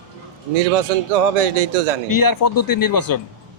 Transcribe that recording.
নির্বাচন তো হবে, এটাই তো জানি। পিআর পদ্ধতির নির্বাচন।